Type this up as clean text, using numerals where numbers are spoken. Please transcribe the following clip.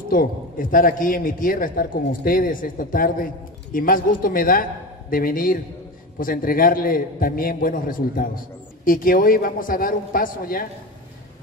Gusto estar aquí en mi tierra, estar con ustedes esta tarde, y más gusto me da de venir pues a entregarle también buenos resultados. Y que hoy vamos a dar un paso ya.